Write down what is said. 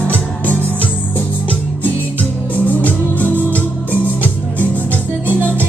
Y tú no reconoces ni lo que